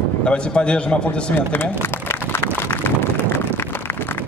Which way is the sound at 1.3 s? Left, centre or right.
Left.